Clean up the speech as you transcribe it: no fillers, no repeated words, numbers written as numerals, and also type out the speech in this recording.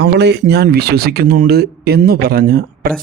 അവളെ ഞാൻ വിശ്വസിക്കുന്നുണ്ട് എന്ന് പറഞ്ഞ്.